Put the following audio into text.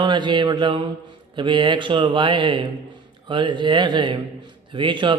होना चाहिए, मतलब कभी एक्स और वाई है और एक्स है, तो which of.